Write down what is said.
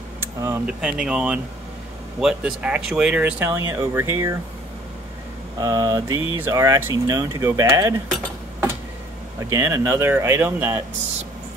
Depending on what this actuator is telling it over here. These are actually known to go bad. Again, another item that's